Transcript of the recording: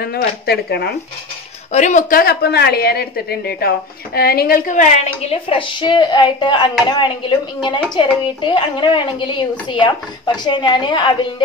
ഒന്ന് വറുത്തെടുക്കണം. ഒരു 3/4 കപ്പ് നാളികേരം എടുത്തിട്ടുണ്ട് കേട്ടോ. നിങ്ങൾക്ക് വേണമെങ്കിൽ ഫ്രഷ് ആയിട്ട് അങ്ങനെ വേണമെങ്കിലും ഇങ്ങനെ ചിരവിയിട്ട് അങ്ങനെ വേണമെങ്കിൽ യൂസ് ചെയ്യാം. പക്ഷേ ഞാൻ അവിലിന്റെ